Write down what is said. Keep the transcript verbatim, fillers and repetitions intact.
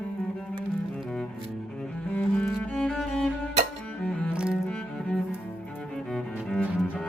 (no speech)